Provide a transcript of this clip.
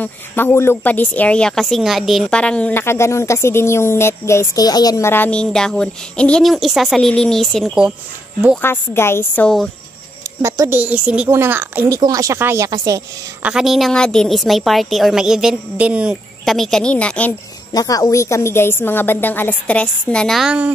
Mahulog pa this area kasi nga din parang nakaganon kasi din yung net, guys. Kaya ayan, maraming dahon. And yan yung isa sa lilinisin ko bukas, guys. So but today is hindi ko nga siya kaya kasi kanina nga din is may party or may event din kami kanina and nakauwi kami, guys, mga bandang alas 3 na ng